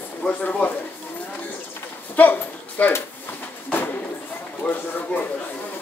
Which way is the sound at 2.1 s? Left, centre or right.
Left.